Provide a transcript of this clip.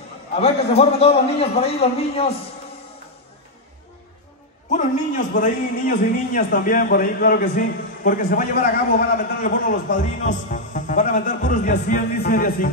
A ver que se formen todos los niños por ahí, los niños. Puros niños por ahí, niños y niñas también por ahí, claro que sí. Porque se va a llevar a cabo, van a meter el bono los padrinos. Van a meter puros de a 100, dice de a 50.